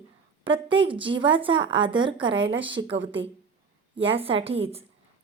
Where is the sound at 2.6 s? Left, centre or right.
Centre.